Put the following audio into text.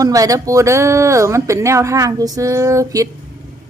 นต์ไว้เด้อปู่เด้อ มันเป็นแนวทางซื่อๆ ผิด